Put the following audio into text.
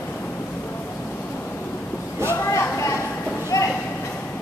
Over and out, guys. Finish.